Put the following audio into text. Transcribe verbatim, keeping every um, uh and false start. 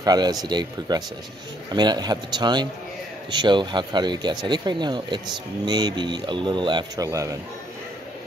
Crowded as the day progresses. I may not have the time to show how crowded it gets. I think right now it's maybe a little after eleven.